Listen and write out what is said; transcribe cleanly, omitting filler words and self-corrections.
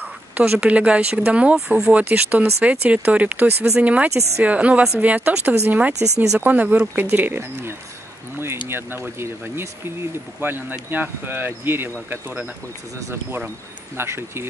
Тоже прилегающих домов, вот, и что на своей территории. То есть вы занимаетесь, ну, вас обвиняют в том, что вы занимаетесь незаконной вырубкой деревьев. Нет, мы ни одного дерева не спилили. Буквально на днях дерево, которое находится за забором нашей территории,